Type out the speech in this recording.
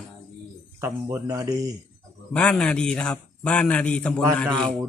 ตำบลนาดี บ้านนาดีนะครับ บ้านนาดีตำบลนาดี บ้านนาอุ